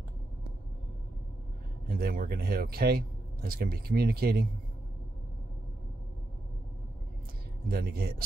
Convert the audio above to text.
And then we're going to hit OK. It's going to be communicating. And then you hit